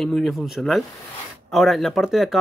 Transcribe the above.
y muy bien funcional. Ahora, en la parte de acá